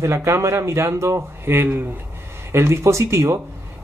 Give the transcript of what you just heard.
De la cámara mirando el dispositivo.